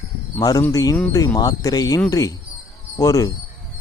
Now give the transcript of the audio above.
மருந்து இன்றி மாத்திரையின்றி ஒரு